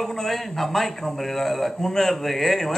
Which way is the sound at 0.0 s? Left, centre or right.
Centre.